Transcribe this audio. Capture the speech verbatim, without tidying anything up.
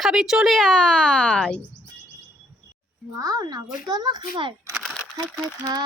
খাবি, চলে আয়। ওয়াও, নাগরদোলা খাবার, খাই খাই খাই।